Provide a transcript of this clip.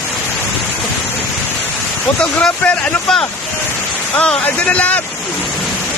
Photographer, ano pa? Oh, andyan na lahat.